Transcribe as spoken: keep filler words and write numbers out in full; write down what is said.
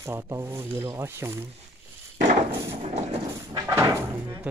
Tỏ tàu giờ lo ở xong.